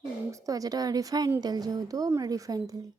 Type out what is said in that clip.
বুঝতে পারছি, এটা রিফাইন্ড তেল, যেহেতু আমরা রিফাইন্ড তেল।